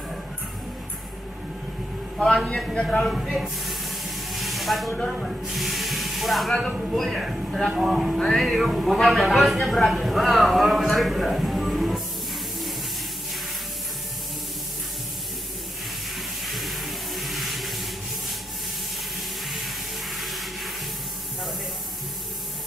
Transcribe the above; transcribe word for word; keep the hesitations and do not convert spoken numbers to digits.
Kalau anginnya nggak terlalu gede, kebantu dorong nggak? Kurang. Tergantung bubuknya. Berat. Oh. Nah ini kalau bubuknya bagus, Metaliknya berat ya? Ah, kalau metalik berat.